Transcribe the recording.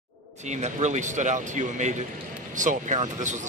Team that really stood out to you and made it so apparent that this was the